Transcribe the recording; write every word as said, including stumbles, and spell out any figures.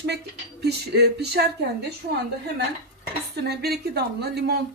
Pişmek, piş, e, pişerken de şu anda hemen üstüne bir iki damla limon.